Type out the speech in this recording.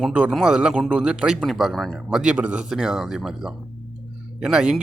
கொண்டு வரணுமோ அதெல்லாம் கொண்டு வந்து ட்ரை பண்ணி பார்க்குறாங்க. மத்திய பிரதேசத்துலேயும் அதே மாதிரி தான். ஏன்னா எங்கேயும்.